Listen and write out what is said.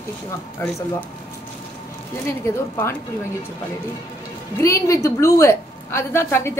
அப்படி சொல்லுவாள். இல்லைன்னா எனக்கு ஏதோ ஒரு பானிபூரி வாங்கி வச்சிருப்பாளேடி, green with blue, அதுதான் தண்ணி.